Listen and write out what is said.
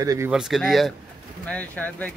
मेरे व्यूवर्स के लिए। मैं शाहिद भाई।